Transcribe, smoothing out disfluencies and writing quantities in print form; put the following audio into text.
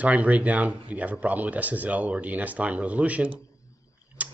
Time breakdown, you have a problem with SSL or DNS time resolution.